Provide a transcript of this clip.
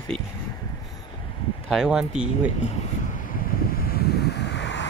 台湾第一位。